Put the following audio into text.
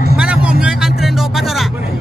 Man ak moom ñooy entraîné Batora.